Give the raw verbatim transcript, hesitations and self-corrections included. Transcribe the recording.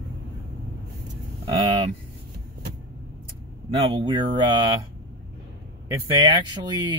Um, no, but we're, uh, if they actually